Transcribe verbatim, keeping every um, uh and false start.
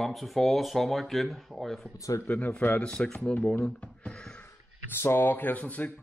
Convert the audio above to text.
Frem til forår og sommer igen, og jeg får betalt den her færdig seks hundrede om måneden. Så kan jeg sådan set.